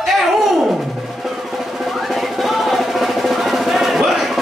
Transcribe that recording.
É um. Vai.